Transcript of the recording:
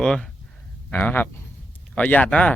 เอาครับ ขออนุญาตนะ